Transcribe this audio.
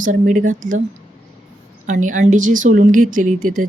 मीठ घातलं आणि अंडी जी सोलून घेतलेली ते.